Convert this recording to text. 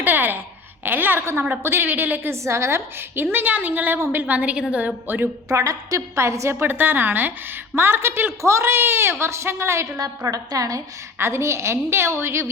കൂട്ടുകാരെ, എല്ലാവർക്കും നമ്മുടെ പുതിയൊരു വീഡിയോയിലേക്ക് സ്വാഗതം. ഇന്ന് ഞാൻ നിങ്ങളെ മുമ്പിൽ വന്നിരിക്കുന്നത് ഒരു പ്രൊഡക്റ്റ് പരിചയപ്പെടുത്താനാണ്. മാർക്കറ്റിൽ കുറേ വർഷങ്ങളായിട്ടുള്ള പ്രൊഡക്റ്റാണ്. അതിന് എന്റെ ഒരു